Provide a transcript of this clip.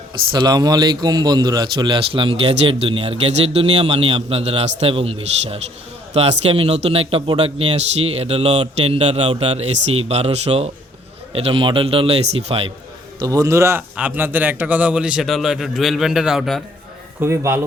আসসালামু আলাইকুম বন্ধুরা, চলে আসলাম গ্যাজেট দুনিয়ার। গ্যাজেট দুনিয়া মানে আপনাদের আস্থা এবং বিশ্বাস। তো আজকে আমি নতুন একটা প্রোডাক্ট নিয়ে আসছি, এটা হলো tender router AC 1200। এটা মডেলটা হলো AC 5। তো বন্ধুরা, আপনাদের একটা কথা বলি, সেটা হলো এটা ডুয়েল ব্যান্ডের রাউটার, খুবই ভালো।